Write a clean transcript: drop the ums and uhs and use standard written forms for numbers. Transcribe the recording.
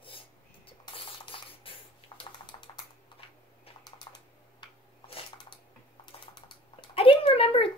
I didn't remember.